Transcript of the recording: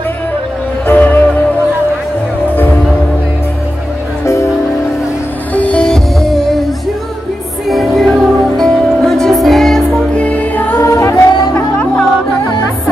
Desde o princípio, antes mesmo que a terra começasse.